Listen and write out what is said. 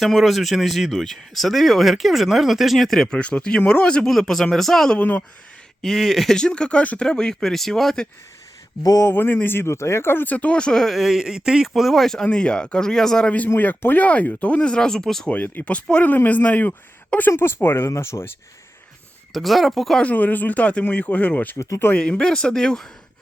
Морозів чи не зійдуть. Садив я огірки вже, мабуть, тижня 3 пройшло. Тоді морози були, позамерзало воно. І жінка каже, що треба їх пересівати, бо вони не зійдуть. А я кажу, це того, що ти їх поливаєш, а не я. Кажу, я зараз візьму, як поляю, то вони зразу посходять. І поспорили ми з нею, в общем, поспорили на щось. Так зараз покажу результати моїх огірочків. Тут я імбир садив.